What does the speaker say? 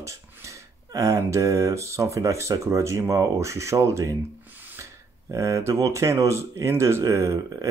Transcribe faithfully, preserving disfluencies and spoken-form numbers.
And uh, something like Sakurajima or Shishaldin. Uh, the volcanoes in the uh,